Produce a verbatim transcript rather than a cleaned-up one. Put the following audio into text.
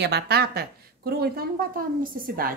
A batata crua, então não vai estar necessidade.